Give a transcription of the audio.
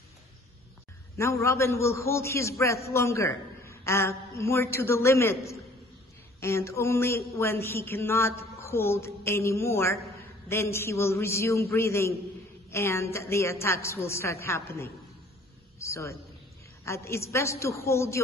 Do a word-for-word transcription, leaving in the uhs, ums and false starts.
Now Robin will hold his breath longer, uh, more to the limit, and only when he cannot hold anymore, then he will resume breathing and the attacks will start happening. So uh, it's best to hold your